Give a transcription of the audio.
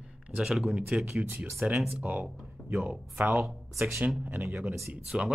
It's actually going to take you to your settings or your file section, and then you're going to see it. So I'm